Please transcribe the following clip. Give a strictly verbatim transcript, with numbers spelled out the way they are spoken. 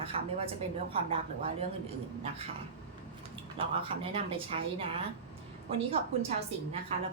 นะคะ ไม่ว่าจะเป็นเรื่องความรักหรือว่าเรื่องอื่นๆนะคะ ลองเอาคำแนะนำไปใช้นะ วันนี้ขอบคุณชาวสิงห์นะคะแล้ว